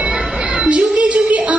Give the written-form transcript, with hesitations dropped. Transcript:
যুগে যুগে।